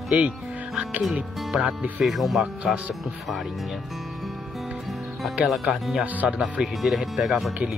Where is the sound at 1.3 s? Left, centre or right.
Centre.